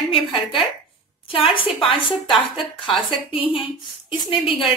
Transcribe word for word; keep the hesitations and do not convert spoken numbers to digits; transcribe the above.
में भरकर चार से पाँच सप्ताह तक खा सकते हैं। इसमें बिगड़।